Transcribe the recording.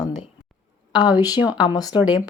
ఉంది. ఆ విషయం ఆ ముసలోడేం.